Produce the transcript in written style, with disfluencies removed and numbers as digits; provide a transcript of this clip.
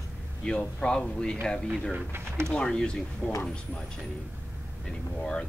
You'll probably have either, people aren't using forms much anymore.